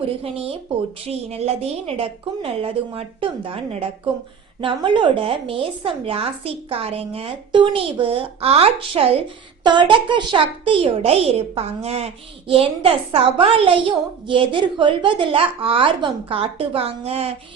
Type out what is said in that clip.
முருகனே போற்றி. நல்லதே நடக்கும், நல்லது மட்டும்தான் நடக்கும். நம்மளோட மேசம் ராசிக்காரங்க துணிவு, ஆற்றல், தொடக்க சக்தியோட இருப்பாங்க. எந்த சவாலையும் எதிர்கொள்வதில் ஆர்வம் காட்டுவாங்க.